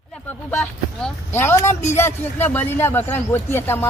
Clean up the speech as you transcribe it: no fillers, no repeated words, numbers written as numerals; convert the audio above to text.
એટલે પપ્પુભા, હેળો ના બીજા ચેકના બલીના બકરા ગોતીએ તમા.